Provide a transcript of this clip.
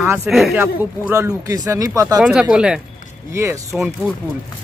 यहाँ से लेके आपको पूरा लोकेशन ही पता कौन सा पुल है ये? सोनपुर पुल।